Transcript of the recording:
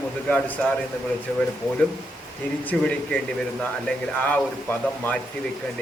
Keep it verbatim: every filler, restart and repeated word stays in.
Muthukad sir എന്ന് വിളിച്ചവർ പോലും തിരിച്ചു വിളിക്കേണ്ടി വരുന്ന, അല്ലെങ്കിൽ ആ ഒരു പദം മാറ്റി വെക്കേണ്ടി.